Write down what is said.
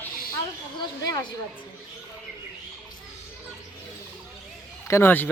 আর প্রশ্নটা শুনে হাসি পাচ্ছে। কেন হাসি?